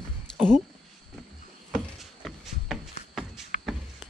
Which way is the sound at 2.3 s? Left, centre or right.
Centre.